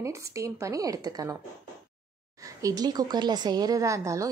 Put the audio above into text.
Minutes steam பண்ணி எடுத்துக்கணும். இட்லி குக்கரில் செய்கிறதா இருந்தாலும்.